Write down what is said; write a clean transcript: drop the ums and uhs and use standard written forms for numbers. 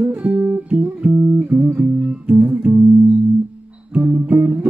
(no speech)